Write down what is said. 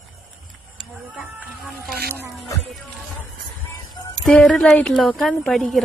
அதுதான் அந்த பையன் நாங்கள். தெரு லைட்டில் உட்காந்து படிக்கிற.